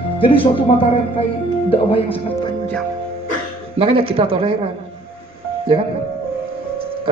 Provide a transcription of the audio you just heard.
Jadi suatu mata rantai dakwah yang sangat panjang. Makanya kita toleran, ya kan?